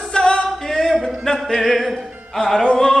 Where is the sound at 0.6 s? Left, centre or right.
Centre.